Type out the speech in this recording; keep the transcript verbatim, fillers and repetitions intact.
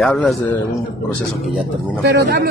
Hablas de un proceso que ya terminó. Pero.